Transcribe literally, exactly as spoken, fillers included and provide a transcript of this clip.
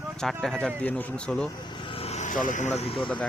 চারটে হাজার দিয়ে নতুন সোলো। চলো তোমরা ভিডিওটা দেখ।